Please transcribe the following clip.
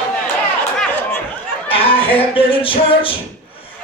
I have been in church.